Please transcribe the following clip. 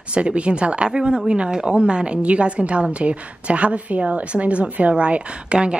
so that we can tell everyone that we know, all men, and you guys can tell them too, to have a feel. If something doesn't feel right, go and get